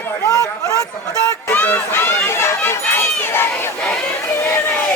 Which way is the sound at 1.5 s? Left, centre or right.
Left.